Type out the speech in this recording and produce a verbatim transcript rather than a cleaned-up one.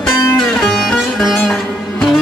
(no speech)